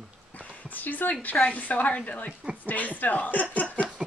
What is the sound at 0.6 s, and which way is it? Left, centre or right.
A woman's voice, left.